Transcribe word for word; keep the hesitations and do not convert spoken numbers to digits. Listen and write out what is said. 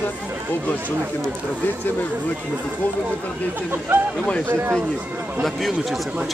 Область з великими традиціями, великими духовними традиціями. Ми маємо святині на півночі, це.